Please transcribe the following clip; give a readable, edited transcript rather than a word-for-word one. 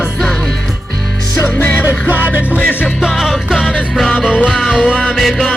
Що не виходить лише в того, хто не спробував, а.